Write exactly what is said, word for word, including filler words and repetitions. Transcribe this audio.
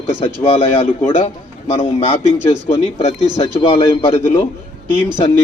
సచివాలయాలు కూడా మనం మ్యాపింగ్ చేసుకొని ప్రతి సచివాలయం పరిధిలో టీమ్స్ అన్ని.